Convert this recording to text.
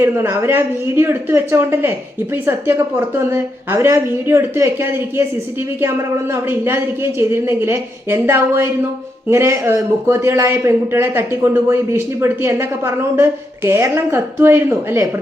അവരാ വീഡിയോ എടുത്തു വെച്ചോണ്ടല്ലേ ഇപ്പൊ ഈ സത്യമൊക്കെ പുറത്തു വന്ന്. അവരാ വീഡിയോ എടുത്തു വെക്കാതിരിക്കുകയും CCTV ക്യാമറകളൊന്നും അവിടെ ഇല്ലാതിരിക്കുകയും ചെയ്തിരുന്നെങ്കിൽ എന്താവുമായിരുന്നു? ഇങ്ങനെ മുക്കോത്തികളായ പെൺകുട്ടികളെ തട്ടിക്കൊണ്ടുപോയി ഭീഷണിപ്പെടുത്തി എന്നൊക്കെ പറഞ്ഞുകൊണ്ട് കേരളം കത്തുമായിരുന്നു അല്ലേ?